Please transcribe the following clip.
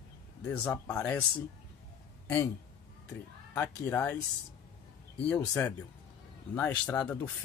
Desaparece entre Aquiraz e Eusébio, na Estrada do